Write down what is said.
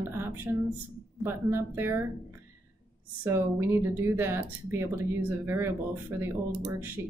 Options button up there. So we need to do that to be able to use a variable for the old worksheet.